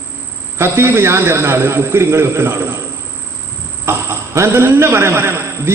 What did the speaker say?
ഖത്തീബ് ഞാൻ തരുന്ന ആള്, മുക്കരിങ്ങൾ വെക്കുന്ന ആള്. അങ്ങനെ തന്നെ പറയണം.